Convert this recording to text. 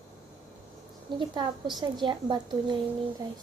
Ini kita hapus saja batunya ini guys.